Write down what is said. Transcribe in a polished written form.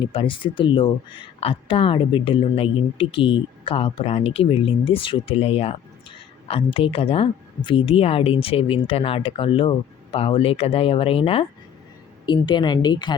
పరిస్థితుల్లో అత్త ఆడబిడ్డలున్న ఇంటికి కాపురానికి వెళ్ళింది శృతిలయ. అంతే కదా, విధి ఆడించే వింత నాటకంలో పావులే కదా ఎవరైనా. ఇంతేనండి.